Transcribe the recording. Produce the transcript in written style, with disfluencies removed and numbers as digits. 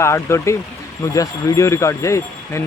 ఆడితోటి నువ్వు just video record చేయి, నేను.